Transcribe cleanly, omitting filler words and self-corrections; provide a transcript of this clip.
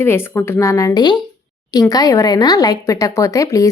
వేసుకుంటున్నానండి. ఇంకా ఎవరైనా లైక్ పెట్టకపోతే ప్లీజ్.